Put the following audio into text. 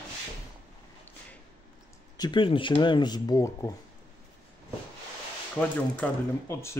Теперь начинаем сборку. Кладем кабелем от себя.